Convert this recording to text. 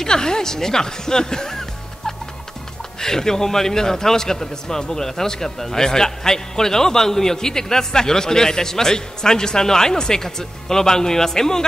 時間早いしね。時間。でもほんまに皆さん楽しかったです。まあ僕らが楽しかったんですが、はい、これからも番組を聞いてください。よろしくです。お願いいたします。はい。 33の愛の生活。この番組は専門学